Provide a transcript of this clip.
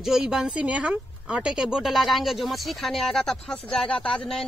जो ये बंसी में हम आटे के बोर्ड लगाएंगे, जो मछली खाने आएगा तो फंस जाएगा। तो आज नए।